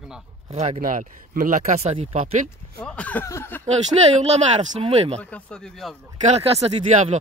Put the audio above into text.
راغنال من La Casa de Papel. شنو هي؟ والله ما عرفت. المهم La Casa de Diablo. La Casa de Diablo.